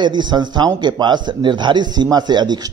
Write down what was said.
यदि संस्थाओं के पास निर्धारित सीमा से अधिक।